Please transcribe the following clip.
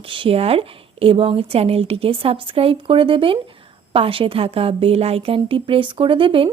Share এবং চ্যানেলটিকে subscribe করে দেবেন। পাশে থাকা বেল আইকনটি প্রেস করে দেবেন।